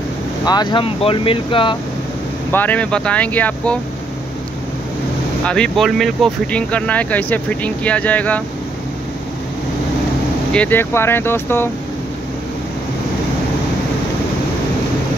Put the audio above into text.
आज हम बॉल मिल का बारे में बताएंगे आपको। अभी बॉल मिल को फिटिंग करना है, कैसे फिटिंग किया जाएगा ये देख पा रहे हैं दोस्तों।